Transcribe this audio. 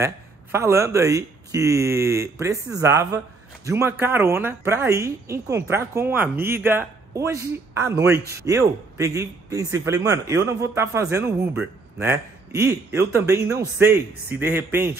Falando aí que precisava de uma carona pra ir encontrar com uma amiga hoje à noite. Eu peguei, pensei, falei, mano, eu não vou estar fazendo Uber, né? E eu também não sei se de repente